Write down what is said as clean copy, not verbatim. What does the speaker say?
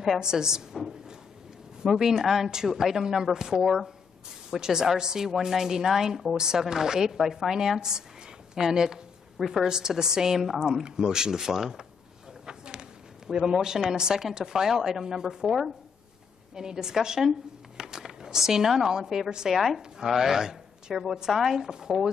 Passes. Moving on to item number 4, which is RC 199-0708 by Finance, and it refers to the same. Motion to file. We have a motion and a second to file item number 4. Any discussion? See none, all in favor say aye. Aye. Chair votes aye. Opposed?